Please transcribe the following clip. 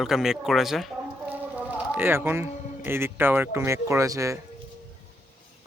হালকা মেঘ করেছে। এই এখন এই দিকটা আবার একটু মেঘ করেছে।